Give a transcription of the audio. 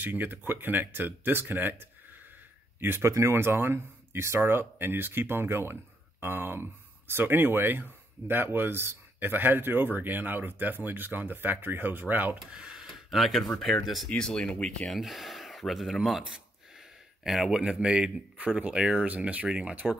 You can get the quick connect to disconnect. You just put the new ones on, you start up, and you just keep on going. So anyway, that was, if I had to do over again, I would have definitely just gone the factory hose route, and I could have repaired this easily in a weekend rather than a month. And I wouldn't have made critical errors and misreading my torque.